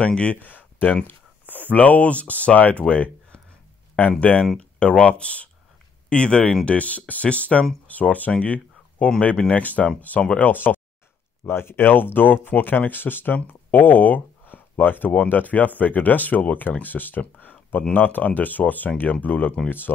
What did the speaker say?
Svartsengi, then flows sideways and then erupts either in this system, Svartsengi, or maybe next time somewhere else, like Eldvörp volcanic system, or like the one that we have, Fagradalsfjall volcanic system, but not under Svartsengi and Blue Lagoon itself.